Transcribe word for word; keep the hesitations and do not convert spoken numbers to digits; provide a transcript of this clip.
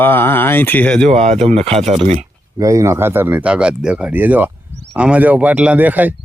આ અહીંથી છે જો, આ તમને ખાતરની, ગાયના ખાતરની તાકાત દેખાડીએ. જો આમાં જો પાટલા દેખાય.